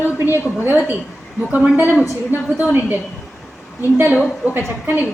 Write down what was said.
రూపిణియగు భగవతి ముఖమండలము చిరునవ్వుతో నిండెను. ఇంతలో ఒక చక్కని.